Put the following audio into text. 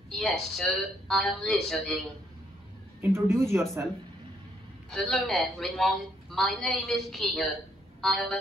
Yes, sir, I am listening. Introduce yourself. Hello everyone, my name is Kia. I am a